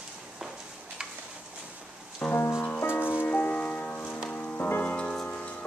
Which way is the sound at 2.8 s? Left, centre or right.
Left.